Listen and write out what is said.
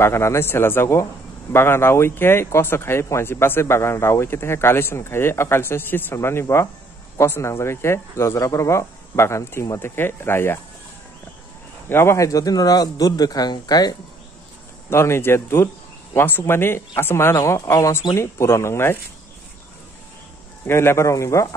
Bagan ranai selajago. Bagan rawi khe kosto khai phungaisi bachai bagan rawi khe tei collection khai, o collection sheet salmani bo kosto nangjagwi khe jora jora borok bo bagan thik mote khe raya. Abo hai jodi norok dud rwkha hwnkhe norokni je dud uansukmani aswk mana nango, o uansukmani puron wngnai. Hwnkhe labour rokni bo.